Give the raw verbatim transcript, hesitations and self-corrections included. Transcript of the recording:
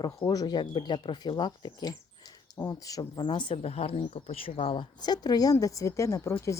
Проходжу якби для профілактики, от, щоб вона себе гарненько почувала. Ця троянда цвіте на протязі.